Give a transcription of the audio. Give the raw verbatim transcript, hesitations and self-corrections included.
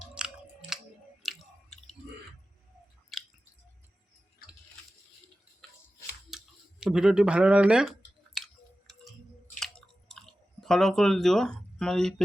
তো ভিডিওটি ভালো লাগলে ফলো করে দিও আমার এই।